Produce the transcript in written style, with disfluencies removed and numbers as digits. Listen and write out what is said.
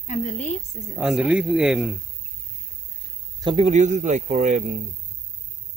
And the leaves? Is it And the leaf, some people use it like for